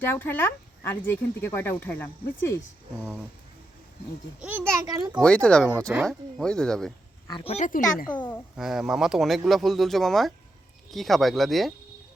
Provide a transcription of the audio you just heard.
উঠাইলাম, আর যে এখান থেকে কয়টা উঠাইলাম, বুঝছিস? এই যে। এই দেখ আমি হয়েই তো যাবে মনে হচ্ছে মা, হয়েই তো যাবে। আর কটা তুলি না। হ্যাঁ মামা তো অনেকগুলো ফুল তুলছো মামা, কি খাবা এগুলা দিয়ে?